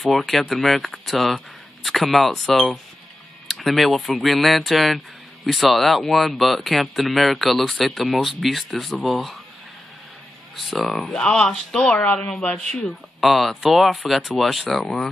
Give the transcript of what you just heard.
For Captain America to come out. So they made one from Green Lantern. We saw that one, but Captain America looks like the most beastest of all. So I watched Thor. I don't know about you. Thor, I forgot to watch that one.